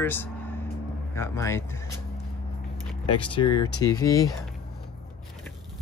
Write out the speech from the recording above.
Got my exterior TV.